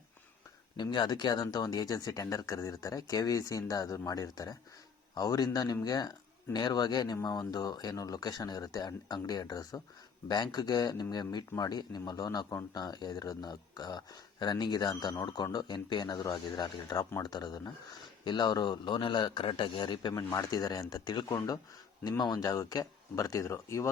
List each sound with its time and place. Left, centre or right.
0.8 s speech: left
10.2 s speech: left
11.1 s speech: left
12.7 s speech: left
17.2 s speech: left
18.3 s speech: left
20.9 s speech: left
21.2 s speech: left